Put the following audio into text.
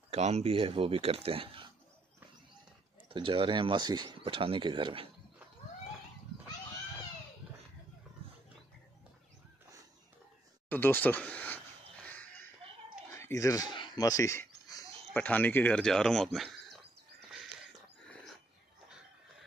काम भी है वो भी करते हैं। तो जा रहे हैं मासी पठानी के घर में। तो दोस्तों इधर मासी पठानी के घर जा रहा हूँ अब मैं।